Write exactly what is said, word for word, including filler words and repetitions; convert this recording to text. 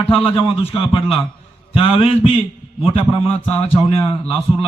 अठराला जेव्हा दुष्काळ पडला, त्यावेळेस बी मोठ्या प्रमाणात चारा छावण्या लासूरला.